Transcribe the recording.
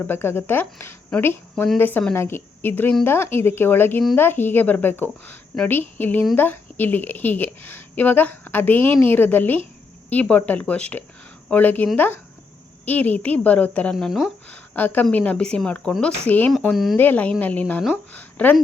ಬರಬೇಕಾಗುತ್ತೆ. ನೋಡಿ, ಒಂದೇ ಸಮನಾಗಿ ಇದರಿಂದ ಇದಕ್ಕೆ ಒಳಗಿಂದ ಹೀಗೆ ಬರಬೇಕು. ನೋಡಿ, ಇಲ್ಲಿಂದ ಇಲ್ಲಿಗೆ ಹೀಗೆ. ಇವಾಗ ಅದೇ ನೇರದಲ್ಲಿ ಈ ಬಾಟಲ್ಗೂ ಅಷ್ಟೇ ಒಳಗಿಂದ ಈ ರೀತಿ ಬರೋ ಥರ ನಾನು ಕಂಬಿನ ಬಿಸಿ ಮಾಡಿಕೊಂಡು ಸೇಮ್ ಒಂದೇ ಲೈನಲ್ಲಿ ನಾನು.